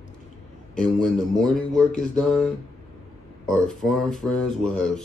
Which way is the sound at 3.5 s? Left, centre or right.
Centre.